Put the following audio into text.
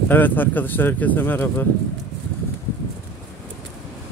Evet arkadaşlar, herkese merhaba.